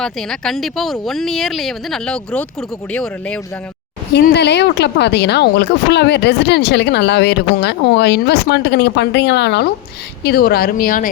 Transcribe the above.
பார்த்தீங்கன்னா கண்டிப்பாக ஒரு 1 இயர்லேயே வந்து நல்லா க்ரோத் கொடுக்கக்கூடிய ஒரு லேஅவுட் தாங்க. இந்த லேஅவுட்டில் பார்த்தீங்கன்னா உங்களுக்கு ஃபுல்லாகவே ரெசிடென்ஷியலுக்கு நல்லாவே இருக்குங்க. உங்கள் இன்வெஸ்ட்மெண்ட்டுக்கு நீங்கள் பண்ணுறீங்களானாலும் இது ஒரு அருமையான.